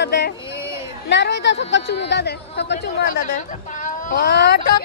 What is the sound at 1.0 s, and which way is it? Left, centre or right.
A woman's voice, left.